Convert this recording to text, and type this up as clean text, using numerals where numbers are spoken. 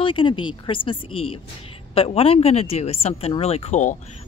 Really going to be Christmas Eve, but what I'm going to do is something really cool.